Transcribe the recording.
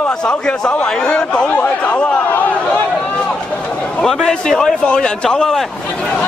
話手翹手圍圈保護佢走啊！為咩事可以放人走啊？喂！